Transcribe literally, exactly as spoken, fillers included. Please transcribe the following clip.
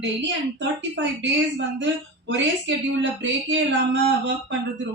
Daily and thirty five days வந்து ஒரே ஸ்கெட்யூல்ல பிரேக்கே இல்லாம ஒர்க் பண்றது.